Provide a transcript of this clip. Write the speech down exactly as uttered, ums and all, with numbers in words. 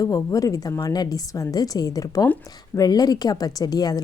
ஒவ்வொரு விதமான டிஷ் வந்து செய்திருப்போம். வெள்ளரிக்காய் பச்சடி, அதில்.